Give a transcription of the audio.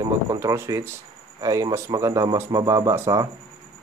Remote control switch ay mas maganda, mas mababa sa